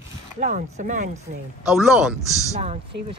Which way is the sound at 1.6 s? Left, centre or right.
Centre.